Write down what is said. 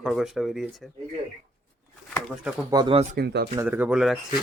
খরগোশটা বেরিয়েছে। খরগোশটা খুব বদমাশ কিন্তু, আপনাদেরকে বলে রাখছি।